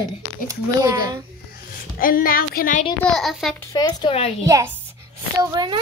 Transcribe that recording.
It's really good. And now, can I do the effect first, or are you? Yes. So we're not.